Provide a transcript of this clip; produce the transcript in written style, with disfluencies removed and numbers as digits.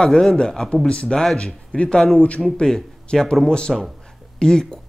Propaganda, a publicidade, ele está no último P, que é a promoção. E